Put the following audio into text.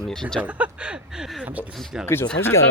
진짜로. 30개 30개. 그죠? 30개.